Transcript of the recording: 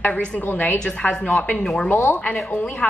Every single night just has not been normal, and it only